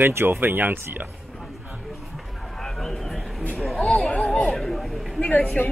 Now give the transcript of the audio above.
跟九份一样挤啊！哦哦哦，那个熊。